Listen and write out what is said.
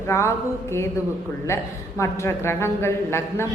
ராகு கேதுவுக்குள்ள மற்ற கிரகங்கள் லக்னம்.